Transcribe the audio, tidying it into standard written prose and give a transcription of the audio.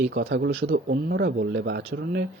এই কথাগুলো শুধু অন্যরা বললে বা আচরণের।